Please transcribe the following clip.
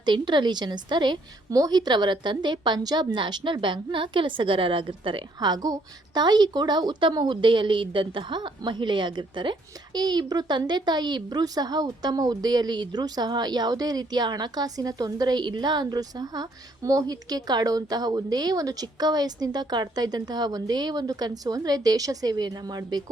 8ರಲ್ಲಿ ಜನಿಸ್ತಾರೆ. ಮೋಹಿತ್ ರವರ ತಂದೆ ಪಂಜಾಬ್ ನ್ಯಾಷನಲ್ ಬ್ಯಾಂಕ್ನ ಕೆಲಸಗಾರರಾಗಿರ್ತಾರೆ ಹಾಗೂ ತಾಯಿ ಕೂಡ ಉತ್ತಮ ಹುದ್ದೆಯಲ್ಲಿ ಇದ್ದಂತಹ ಮಹಿಳೆಯಾಗಿರ್ತಾರೆ. ಈ ಇಬ್ಬರು ತಂದೆ ತಾಯಿ ಇಬ್ಬರೂ ಸಹ ಉತ್ತಮ ಹುದ್ದೆಯಲ್ಲಿ ಇದ್ದರೂ ಸಹ, ಯಾವುದೇ ರೀತಿಯ ಹಣಕಾಸಿನ ತೊಂದರೆ ಇಲ್ಲ ಅಂದರೂ ಸಹ, ಮೋಹಿತ್ಗೆ ಕಾಡುವಂತಹ ಒಂದೇ ಒಂದು, ಚಿಕ್ಕ ವಯಸ್ಸಿನಿಂದ ಕಾಡ್ತಾ ಇದ್ದಂತಹ ಒಂದೇ ಒಂದು ಕನಸು ಅಂದರೆ ದೇಶ ಸೇವೆಯನ್ನು ಮಾಡಬೇಕು.